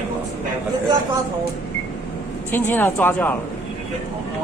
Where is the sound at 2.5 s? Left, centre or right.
Centre.